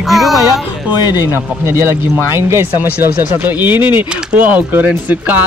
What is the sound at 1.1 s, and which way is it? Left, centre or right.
Speech, right.